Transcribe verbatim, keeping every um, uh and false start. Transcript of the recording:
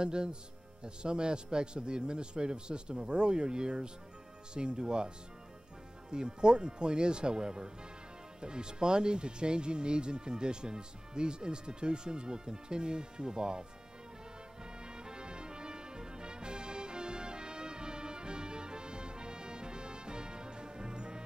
As some aspects of the administrative system of earlier years seem to us. The important point is, however, that responding to changing needs and conditions, these institutions will continue to evolve.